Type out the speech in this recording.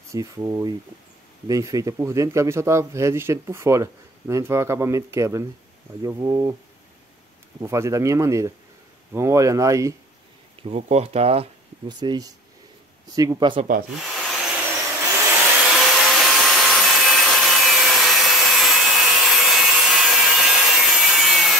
Se foi bem feita por dentro, que a só tá resistente por fora. A gente faz o acabamento quebra, né? Aí eu vou fazer da minha maneira. Vão olhando aí, que eu vou cortar e vocês sigam o passo a passo, né?